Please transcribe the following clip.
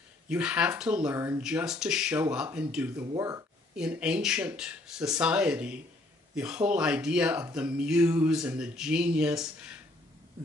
You have to learn just to show up and do the work. In ancient society, the whole idea of the muse and the genius,